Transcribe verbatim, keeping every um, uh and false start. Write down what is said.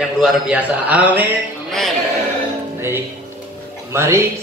Yang luar biasa. Amin. Amin. Baik. Mari.